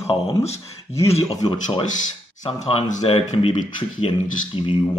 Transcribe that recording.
Poems, usually of your choice. Sometimes they can be a bit tricky and just give you